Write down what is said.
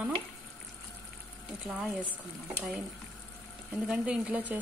మనం ఇట్లా వేసుకుందాం పైన, ఎందుకంటే ఇంట్లో.